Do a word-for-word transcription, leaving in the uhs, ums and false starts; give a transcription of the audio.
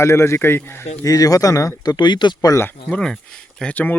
आलेला जे काही हे जे होता ना, तर तो इथंच पडला, बरोबर आहे. ह्याच्यामुळं.